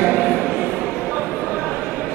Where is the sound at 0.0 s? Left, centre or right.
Centre.